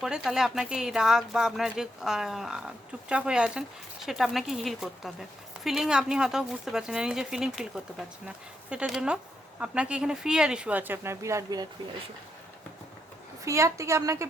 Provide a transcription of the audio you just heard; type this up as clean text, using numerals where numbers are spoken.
করে, তাহলে আপনাকে এই রাগ বা আপনার যে চুপচাপ হয়ে আছেন সেটা আপনাকে হিল করতে হবে। ফিলিং আপনি হয়তো বুঝতে পারছেন না, নিজে ফিলিং ফিল করতে পারছেন না, সেটার জন্য আপনাকে এখানে ফিয়ার ইস্যু আছে, আপনার বিরাট বিরাট fear issue. Fear থেকে আপনাকে।